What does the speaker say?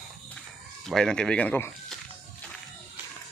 Bahay ng kaibigan ko.